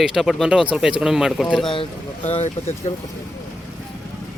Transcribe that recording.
ಇಷ್ಟಪಟ್ಟು ಬಂದರೆ ಒಂದು ಸ್ವಲ್ಪ ಹೆಚ್ಚು ಕಡಿಮೆ ಮಾಡಿಕೊಡ್ತೀರಿ. 10-20 ಹೆಚ್ಚು ಕಮ್ಮಿ ಕೊಡ್ತೀವಿ.